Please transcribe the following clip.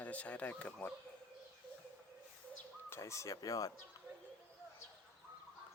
จะใช้ได้เกือบหมด ใช้เสียบยอด